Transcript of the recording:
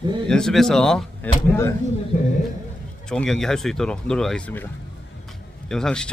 연습해서 여러분들 좋은 경기 할 수 있도록 노력하겠습니다. 영상 시청.